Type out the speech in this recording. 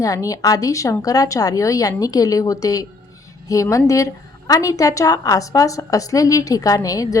ज्ञानी आदी शंकराचार्य यांनी केले होते. हे मंदिर आणि त्याच्या आसपास असलेली ठिकाणे.